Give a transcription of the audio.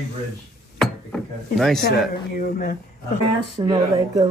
Nice set. You remember. Grass and all that go.